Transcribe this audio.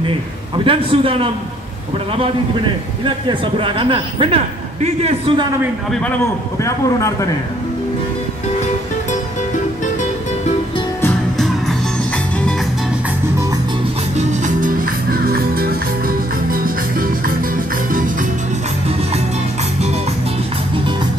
අපි දැන් සූදානම් ඔබට ලබා දී තිබෙන ඉලක්කය සපුරා ගන්න. මෙන්න DJ සූදානමින් අපි බලමු ඔබේ අපූර්ව නර්තනය.